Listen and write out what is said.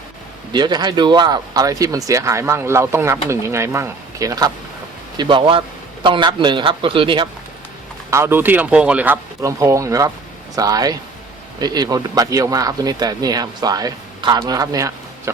เดี๋ยวจะให้ดูว่าอะไรที่มันเสียหายมั่ง เราต้องนับหนึ่งยังไงมั่งโอเคนะครับ ที่บอกว่าต้องนับหนึ่งครับก็คือนี่ครับ เอาดูที่ลำโพงก่อนเลยครับลำโพงเห็นไหมครับ สาย เอ้ยพอบัตรเยียวมาครับตัวนี้แต่นี่ครับ สายขาดมาครับเนี่ยฮะจะ